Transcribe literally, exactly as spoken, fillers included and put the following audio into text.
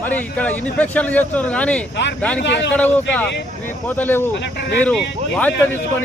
మరి ఇక్కడ ఇన్స్పెక్షన్లు చేస్తున్నారు కానీ దానికి ఎక్కడ ఒక ఇవి పోతలేవు. మీరు బాధ్యత తీసుకొని.